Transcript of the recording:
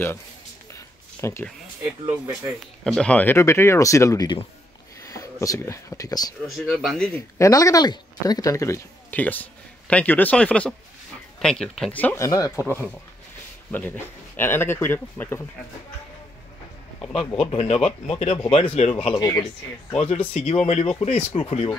Thank you. এইটো লওক battery. হয়, সেইটো বেটাৰী আৰু ৰছীডালো দি দিব, ৰছীকেইটা। ঠিক আছে। ৰছীডাল বান্ধি দিম। নালাগে, নালাগে, তেনেকৈ লৈ যাওক। ঠিক আছে, thank you দেই। চাওঁ, এইফালে চাওঁ। Thank you, thank you. চাওঁ, এনে ফটো এখন লওঁ। বান্ধি দে। এনেকৈ কৰি থাকক মাইক্ৰফোন। আপোনাক বহুত ধন্যবাদ। মই কেতিয়াও ভবাই নাছিলোঁ এইটো ভাল হ'ব বুলি। মই যদি ছিগিব মেলিব, কোনে স্ক্ৰু খুলিব।